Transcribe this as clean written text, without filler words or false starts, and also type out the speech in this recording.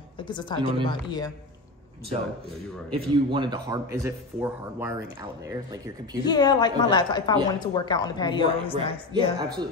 Like it's a time to think about. Yeah. So yeah, you're right. If you wanted to is it for hardwiring out there, like your computer? Yeah, like my laptop. If I wanted to work out on the patio, it's nice. Yeah, absolutely.